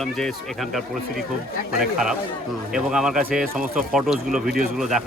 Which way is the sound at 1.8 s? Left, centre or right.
Centre.